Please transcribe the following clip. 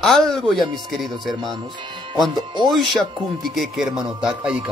Algo ya, mis queridos hermanos. Cuando oy xa ku'untike, kermanotak, ayik.